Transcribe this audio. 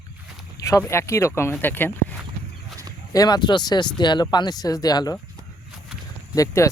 সব একই রকমের। দেখেন, এইমাত্র সেচ দেওয়া হলো, পানির সেচ দেওয়া হলো, দেখতে।